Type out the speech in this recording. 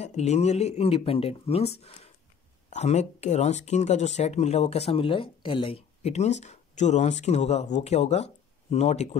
Linearly independent means हमें रॉन्स्कियन का जो सेट मिल रहा है वो कैसा मिल रहा है, LI। It means जो रॉन्स्कियन होगा वो क्या होगा, not equal.